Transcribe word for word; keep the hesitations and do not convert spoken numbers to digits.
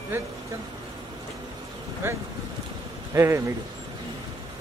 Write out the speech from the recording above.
Hey, hey, media.